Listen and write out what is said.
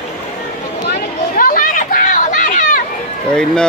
Go, Alana, go, Alana! They know.